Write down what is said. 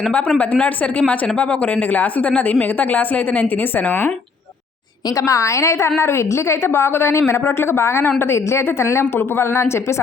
చిన్నపాపను బతిమలాడేసరికి మా చిన్నపాప ఒక 2 గ్లాసులు తిన్నది, మిగతా గ్లాసులు అయితే నేను తినేసాను. ఇంకా మా ఆయన అయితే అన్నారు ఇడ్లీకి అయితే బాగోదని, మినపరొట్లకు బాగానే ఉంటుంది, ఇడ్లీ అయితే తినలేం పులుపు వలన అని చెప్పేసి.